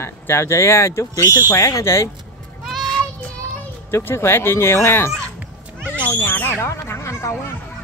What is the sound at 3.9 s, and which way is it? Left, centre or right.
Speech, left.